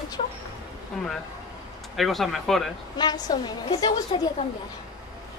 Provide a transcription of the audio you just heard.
Hombre, hay cosas mejores. Más o menos. ¿Qué te gustaría cambiar?